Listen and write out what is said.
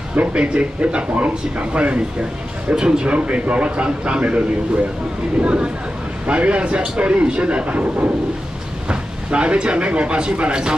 拢平济，彼逐盘拢是仝款的物件，彼春秋拢平大，我昨暝就量过啊。来，月亮虾豆粒先来吧。来，欲食免500、400来。